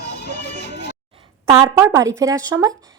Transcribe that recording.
তারপর বাড়ি ফেরার সময়।